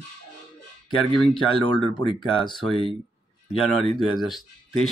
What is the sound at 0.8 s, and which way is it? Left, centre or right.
Speech, centre.